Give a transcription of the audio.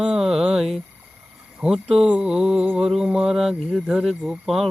હું તો વરુ મારા ગિરધર ગોપાળ.